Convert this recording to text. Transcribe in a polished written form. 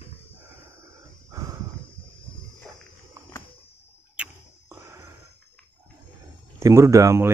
Timur udah mulai.